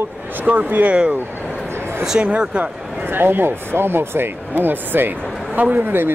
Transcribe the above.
Scorpio. The same haircut. Almost same. Almost the same. How are we doing today,